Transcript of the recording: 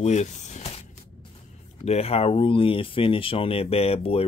With that Hyrulian finish on that bad boy